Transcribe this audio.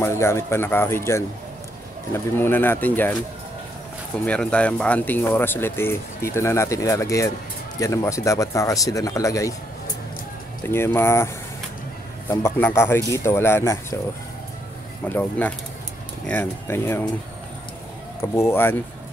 Magagamit pa na kahoy dyan. Tinabi muna natin dyan. Kung meron tayong bakanting oras ulit, eh, dito na natin ilalagay yan. Diyan naman kasi dapat na sila nakalagay. Ito nyo yung mga tambak ng kahoy dito, wala na. So, maluwag na. Ayan, ito nyo yung kabuuan.